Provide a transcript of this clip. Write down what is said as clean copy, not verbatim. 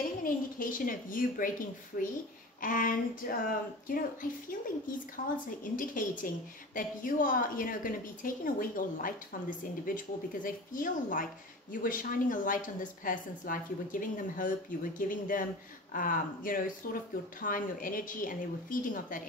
Getting an indication of you breaking free. And, you know, I feel like these cards are indicating that you are, you know, going to be taking away your light from this individual, because I feel like you were shining a light on this person's life. You were giving them hope. You were giving them, you know, sort of your time, your energy, and they were feeding off that.